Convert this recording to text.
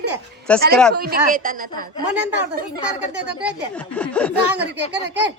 Subscribe. કોઈ બી કહેતા નથી. મને નથી આવડતું. સબસ્ક્રાઇબ કરી દે તો કહી દે. આંગળી કે કરે કે.